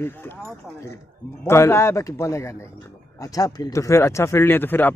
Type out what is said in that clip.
बन रहा है बाकी बनेगा नहीं, अच्छा फील्ड। तो फिर अच्छा फील्ड नहीं है तो फिर आप।